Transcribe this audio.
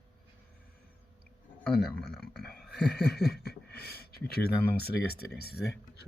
Anam anam anam. Şimdi kürdanlı mısırı göstereyim size.